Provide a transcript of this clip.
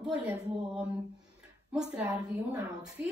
Volevo mostrarvi un outfit.